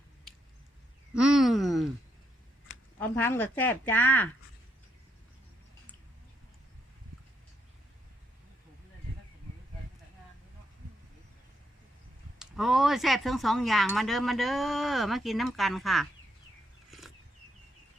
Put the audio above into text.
อ่อมผำก็แซ่บจ้า โอ้ย แซ่บทั้งสองอย่าง มาเด้อ มาเด้อ มากินนำกันค่ะ